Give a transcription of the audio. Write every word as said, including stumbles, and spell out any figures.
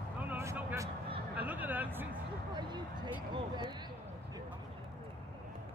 No, no, it's okay. I look at that. Are you taking that?